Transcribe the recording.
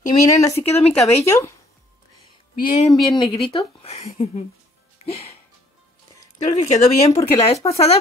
Y miren, así quedó mi cabello. Bien, bien negrito. Creo que quedó bien porque la vez pasada